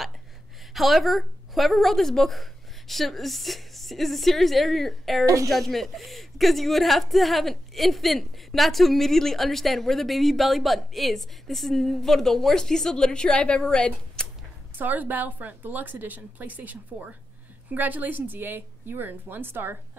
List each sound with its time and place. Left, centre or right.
0.7 s speech: centre
5.2 s a woman's voice: right
5.5 s speech: centre
14.8 s a woman's voice: right